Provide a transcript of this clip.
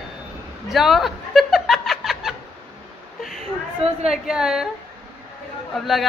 जाओ। सोच रहा क्या है, अब लगा।